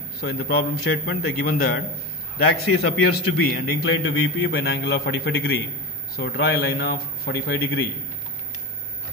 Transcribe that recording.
So in the problem statement they given that the axis appears to be and inclined to VP by an angle of 45 degree. So draw a line of 45 degree.